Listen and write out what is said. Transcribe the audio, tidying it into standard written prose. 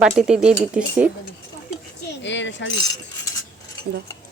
বাটিতে দিয়ে দিতেছি।